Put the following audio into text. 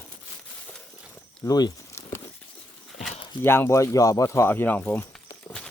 ลุย อย่างบ่ย่อบ่ท้อพี่น้องผม